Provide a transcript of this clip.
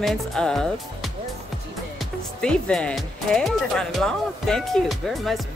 Of Steven. Hey, son-in-law. Thank you very much.